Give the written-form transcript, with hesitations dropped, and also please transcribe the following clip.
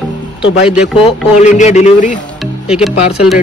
तो भाई देखो all India delivery, एक पार्सल।